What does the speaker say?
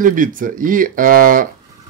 Любиться. И